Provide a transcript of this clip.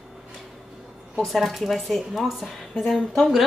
Ou será que vai ser... Nossa, mas é tão grande.